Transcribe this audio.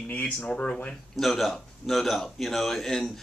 Needs in order to win? No doubt, no doubt. You know, and